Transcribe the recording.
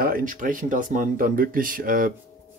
Ja, entsprechend, dass man dann wirklich